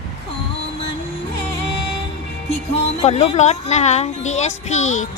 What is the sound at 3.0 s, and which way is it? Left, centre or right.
A woman's voice, left.